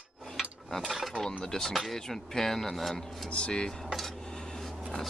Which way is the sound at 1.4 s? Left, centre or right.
Centre.